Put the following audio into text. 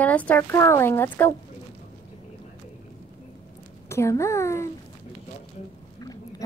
Gonna start crawling. Let's go. Come on.